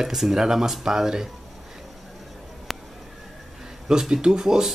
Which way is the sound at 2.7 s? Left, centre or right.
Centre.